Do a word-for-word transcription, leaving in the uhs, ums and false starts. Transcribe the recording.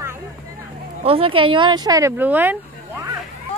Also, can you want to try the blue one? Yeah.